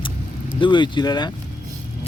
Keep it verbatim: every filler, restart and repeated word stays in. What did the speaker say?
ഇത് ഉപയോഗിച്ചില്ലേ?